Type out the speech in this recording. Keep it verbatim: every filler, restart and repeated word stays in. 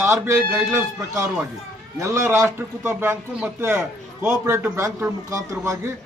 R B I guidelines ಪ್ರಕಾರವಾಗಿ ಎಲ್ಲ ರಾಷ್ಟ್ರೀಕೃತ ಬ್ಯಾಂಕು ಮತ್ತು ಕೋಆಪರೇಟಿವ್ ಬ್ಯಾಂಕ್ಗಳ ಮುಖಾಂತರವಾಗಿ.